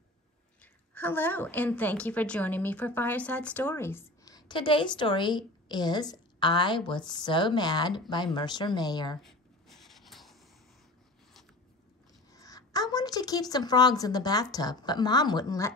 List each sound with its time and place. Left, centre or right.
0.6 s a woman's voice: centre
9.2 s writing: centre
12.3 s a woman's voice: centre